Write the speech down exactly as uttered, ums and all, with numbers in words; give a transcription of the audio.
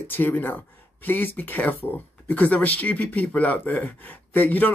Teary now. Please be careful, because there are stupid people out there that you don't.